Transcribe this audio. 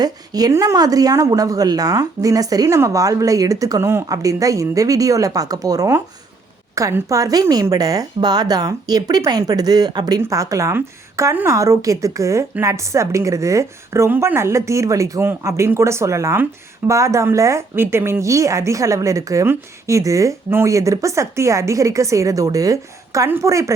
என்ன மாதிரியான உணவுகள்லாம் தினசரி நம்ம வாழ்வில் எடுத்துக்கணும் அப்படின்னு தான் இந்த வீடியோவில் பார்க்க போகிறோம். கண் பார்வை மேம்பட பாதாம் எப்படி பயன்படுது அப்படின்னு பார்க்கலாம். கண் ஆரோக்கியத்துக்கு நட்ஸ் அப்படிங்கிறது ரொம்ப நல்ல தீர்வளிக்கும் அப்படின்னு கூட சொல்லலாம். பாதாமில் விட்டமின் இ அதிக அளவில் இருக்குது. இது நோய் எதிர்ப்பு சக்தியை அதிகரிக்க செய்கிறதோடு கண்புரை.